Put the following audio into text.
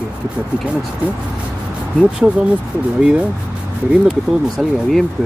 Que platican, ¿no, Chito? Muchos vamos por la vida queriendo que todo nos salga bien, pero